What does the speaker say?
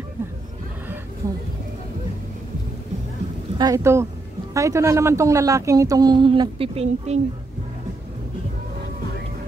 Ah, ito. Ah, ito na naman tong lalaking itong nagpipinting.